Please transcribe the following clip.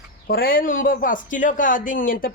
കുറേ മുമ്പ് ഫസ്റ്റിലൊക്കെ ആദ്യം ഇങ്ങനത്തെ.